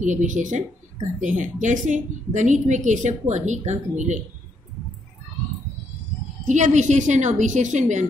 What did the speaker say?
क्रिया विशेषण कहते हैं। जैसे गणित में केशव को अधिक अंक मिले। क्रिया विशेषण और विशेषण में।